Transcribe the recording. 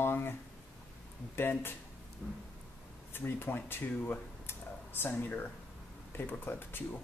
Long, bent 3.2 centimeter paperclip to